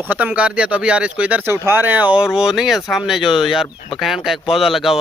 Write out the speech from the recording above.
ख़त्म कर दिया। तो अभी यार इसको इधर से उठा रहे हैं और वो नहीं है सामने जो यार बकैन का एक पौधा लगा हुआ।